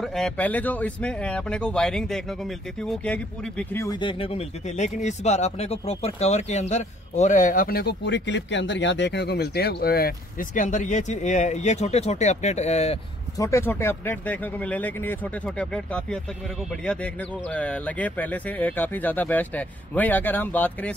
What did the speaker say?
पहले जो इसमें अपने को वायरिंग देखने को मिलती थी वो क्या है कि पूरी बिखरी हुई देखने को मिलती थी, लेकिन इस बार अपने को प्रॉपर कवर के अंदर और अपने को पूरी क्लिप के अंदर यहाँ देखने को मिलती है। इसके अंदर ये चीज, ये छोटे छोटे अपडेट देखने को मिले, लेकिन ये छोटे छोटे अपडेट काफी हद तक मेरे को बढ़िया देखने को लगे, पहले से काफी ज्यादा बेस्ट है। वहीं अगर हम बात करें।